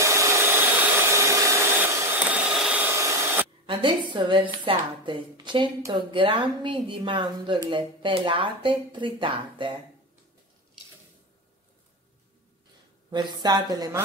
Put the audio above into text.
Adesso versate 100 grammi di mandorle pelate tritate. Versate le